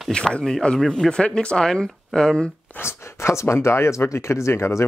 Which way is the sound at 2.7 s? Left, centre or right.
Left.